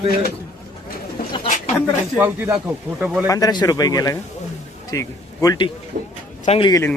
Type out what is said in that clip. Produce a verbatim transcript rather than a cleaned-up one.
पावती दाखव, खोटं बोलायचं. पंधराशे रुपये गेला का? ठीक आहे. गोल्टी चांगली गेली.